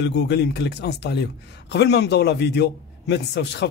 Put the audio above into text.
جوجل يمكن لك تانستاليوه. قبل ما نبداو la vidéo ما تنساوش.